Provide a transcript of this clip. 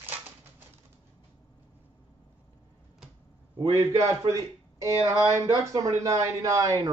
We've got for the Anaheim Ducks, number to 99,